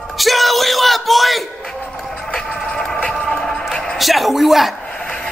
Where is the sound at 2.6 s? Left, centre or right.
Left.